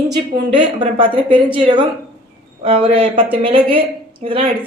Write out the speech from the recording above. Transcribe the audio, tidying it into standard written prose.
இஞ்சி பூண்டு, அப்புறம் பார்த்தீங்கன்னா பெருஞ்சீரகம், ஒரு 10 மிளகு இதெல்லாம் எடுத்து.